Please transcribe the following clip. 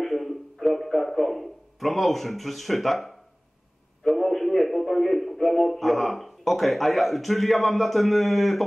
Promotion.com. Promotion przez 3, tak? Promotion nie, po angielsku, promotion. Aha. Okej, czyli ja mam na ten po